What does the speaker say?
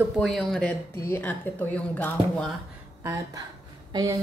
Ito po yung red tea at ito yung gahwa. At ayan.